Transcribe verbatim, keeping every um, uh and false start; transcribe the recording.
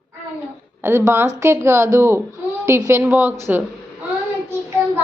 అవును. అది బాస్కెట్ కాదు, టిఫిన్ బాక్స్. అవును, టిఫిన్.